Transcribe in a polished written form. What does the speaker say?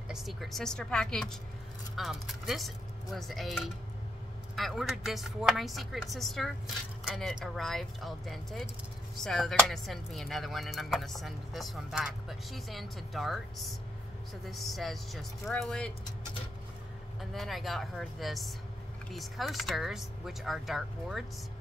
A Secret Sister package. This was I ordered this for my secret sister, and it arrived all dented. So they're going to send me another one, and I'm going to send this one back. But she's into darts. So this says just throw it. And then I got her these coasters, which are dartboards.